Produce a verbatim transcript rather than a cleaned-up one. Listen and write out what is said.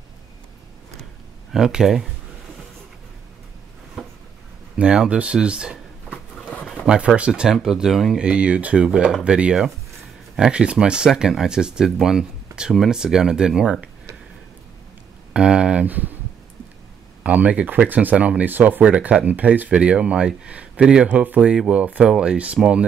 Okay. Now this is my first attempt of doing a YouTube uh, video. Actually, it's my second. I just did one two minutes ago and it didn't work. Uh, I'll make it quick since I don't have any software to cut and paste video. My video hopefully will fill a small